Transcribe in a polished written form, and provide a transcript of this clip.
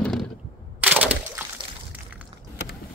(no speech)